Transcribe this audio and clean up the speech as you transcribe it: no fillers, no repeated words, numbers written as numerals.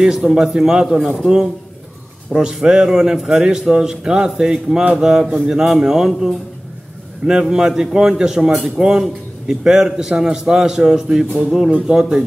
Των παθημάτων αυτού, προσφέρον ευχαρίστως κάθε ικμάδα των δυνάμεών του, πνευματικών και σωματικών, υπέρ της Αναστάσεως του υποδούλου τότε.